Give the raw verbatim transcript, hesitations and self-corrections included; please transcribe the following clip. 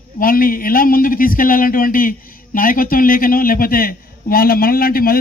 వాళ్ళని ఎలా ముందుకు తీసుకెళ్లాలన్నటువంటి నాయకత్వం లేకనో లేకపోతే వాళ్ళ మనలాంటి మధ్య.